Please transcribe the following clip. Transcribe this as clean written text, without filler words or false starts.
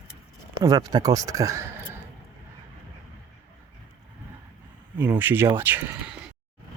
Wepnę kostkę i musi działać.